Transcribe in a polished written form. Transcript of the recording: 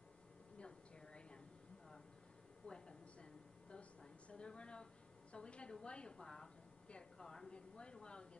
Military and weapons and those things. So there were no, so we had to wait a while to get a car, and we had to wait a while to get